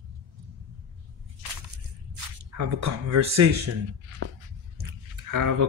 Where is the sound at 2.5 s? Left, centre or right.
Right.